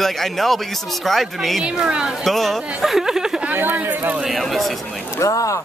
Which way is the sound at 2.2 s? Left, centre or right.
Centre.